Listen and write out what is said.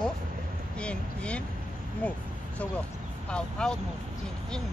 Move, in, in, move. So we'll out, out, move, in, in.